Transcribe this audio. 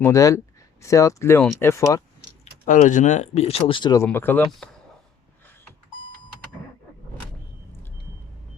Model Seat Leon FR aracını bir çalıştıralım bakalım.